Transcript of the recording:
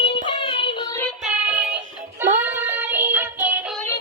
발 무릎 발 머리 어깨 무릎.